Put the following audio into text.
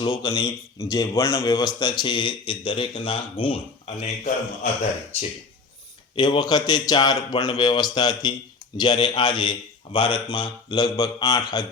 શ્લોકની જે વર્ણ વ્યવસ્થા છે એ દરેકના ગુણ અને કર્મ આધારિત છે. એ વખતે ચાર વર્ણ વ્યવસ્થા હતી, જ્યારે આજે ભારતમાં લગભગ 8.